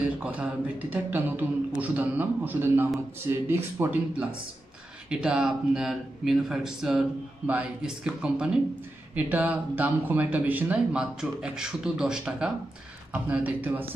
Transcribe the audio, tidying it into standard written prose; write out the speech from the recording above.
কথার ভিত্তিতে একটা নতুন ওষুধ আনলাম। ওষুধের নাম হচ্ছে ডেক্সপটিন প্লাস। এটা আপনার manufacture by escape company. এটা দাম খুব একটা বেশি নয়, মাত্র 110 টাকা। আপনারা দেখতে পাচ্ছেন।